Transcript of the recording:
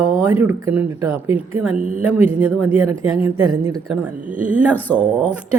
എല്ലാവരും എടുക്കുന്നുണ്ട് കേട്ടോ. അപ്പോൾ എനിക്ക് നല്ല മുരിഞ്ഞത് മതി പറഞ്ഞിട്ട് ഞാൻ ഇങ്ങനെ തിരഞ്ഞെടുക്കണം. നല്ല സോഫ്റ്റ്.